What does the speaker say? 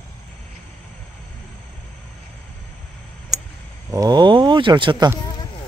오, 잘 쳤다.